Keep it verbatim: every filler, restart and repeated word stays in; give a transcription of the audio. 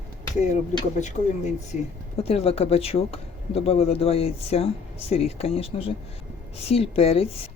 Це я роблю кабачкові млинці. Потерла кабачок, додала два яйця, сирих, звісно ж, сіль, перець.